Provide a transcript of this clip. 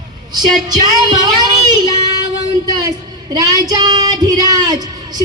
जय भवानी. लावंतस राजाधिराज.